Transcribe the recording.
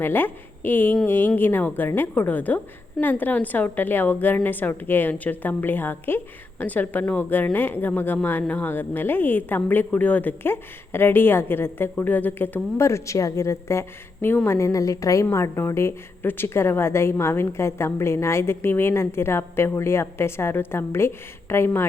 ಮೇಲೆ ಈ ಇಂಗಿನ ಒಗ್ಗರಣೆ ಕೊಡೋದು. ನಂತರ ಒಂದು ಸೌಟಲ್ಲಿ ಆ ಒಗ್ಗರಣೆ ಸೌಟಿಗೆ ಒಂಚೂರು ತಂಬುಳಿ ಹಾಕಿ ಒಂದು ಸ್ವಲ್ಪನೂ ಒಗ್ಗರಣೆ ಘಮ ಘಮ ಅನ್ನೋ ಹಾಗಾದ್ಮೇಲೆ ಈ ತಂಬುಳಿ ಕುಡಿಯೋದಕ್ಕೆ ರೆಡಿಯಾಗಿರುತ್ತೆ. ಕುಡಿಯೋದಕ್ಕೆ ತುಂಬ ರುಚಿಯಾಗಿರುತ್ತೆ. ನೀವು ಮನೆಯಲ್ಲಿ ಟ್ರೈ ಮಾಡಿ ನೋಡಿ ರುಚಿಕರವಾದ ಈ ಮಾವಿನಕಾಯಿ ತಂಬುಳಿನ. ಇದಕ್ಕೆ ನೀವೇನಂತೀರ? ಅಪ್ಪೆ ಹುಳಿ, ಅಪ್ಪೆ ಸಾರು, ತಂಬುಳಿ ಟ್ರೈ ಮಾಡಿ.